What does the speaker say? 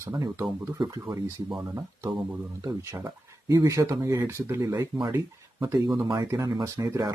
ಅನ್ನ ನೀವು ತಗೊಬೋದು, 54 EC bond ಅನ್ನ ತಗೊಬೋದು ಅನ್ನೋಂಥ ವಿಚಾರ. ಈ ವಿಷಯ ತಮಗೆ ಹಿಡಿಸಿದಲ್ಲಿ ಲೈಕ್ ಮಾಡಿ ಮತ್ತೆ ಈ ಒಂದು ಮಾಹಿತಿನ ನಿಮ್ಮ ಸ್ನೇಹಿತರು ಯಾರು.